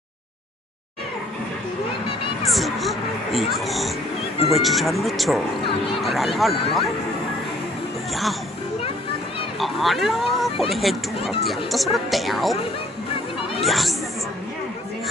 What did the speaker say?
いいよ、梅ちゃんのターン。あらららら。いや、あら、これヘッドってやっと揃ったよ。よし。